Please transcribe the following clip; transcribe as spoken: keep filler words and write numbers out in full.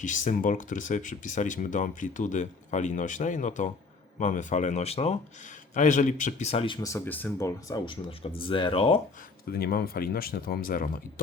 Jakiś symbol, który sobie przypisaliśmy do amplitudy fali nośnej, no to mamy falę nośną. A jeżeli przypisaliśmy sobie symbol, załóżmy na przykład zero, wtedy nie mamy fali nośnej, to mam zero. No i to